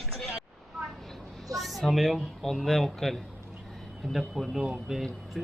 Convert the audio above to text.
സമയം 1:45. എന്റെ പൊന്നു ബെൽത്ത്.